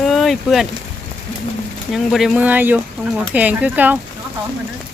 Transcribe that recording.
ยเปื้อน ยังบ่ได้เมื่อยอยู่ของหัวแข็งคือเก่า